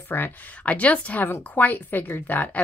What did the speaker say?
I just haven't quite figured that